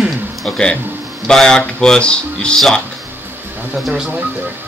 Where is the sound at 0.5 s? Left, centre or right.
Centre.